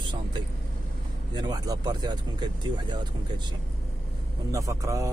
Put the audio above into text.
ال chantier. إذا واحد la partie غتكون كدي وحده غتكون كتجيب، والنفق.